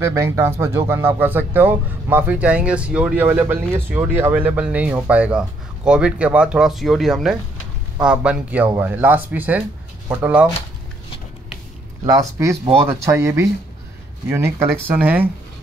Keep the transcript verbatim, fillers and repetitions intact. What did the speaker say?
पे, bank transfer जो करना आप कर सकते हो। माफ़ी चाहेंगे, सी O D available नहीं है, सी O D available नहीं हो पाएगा। कोविड के बाद थोड़ा सी ओ डी हमने आ, बंद किया हुआ है। लास्ट पीस है, फोटो लाओ। लास्ट पीस बहुत अच्छा, ये भी यूनिक कलेक्शन है।